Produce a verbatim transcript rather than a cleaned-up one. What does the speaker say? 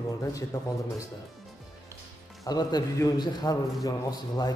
E'tibordan chetda qoldirmaysizlar. Albatta videomizga har bir videoni ostiga layk.